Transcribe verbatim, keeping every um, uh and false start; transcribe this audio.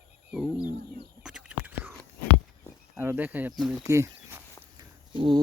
ও, আরো দেখাই আপনাদেরকে। ও।